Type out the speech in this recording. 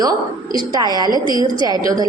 ഇഷ്ടമായാൽ തീർച്ചയായിട്ടും ഒന്ന്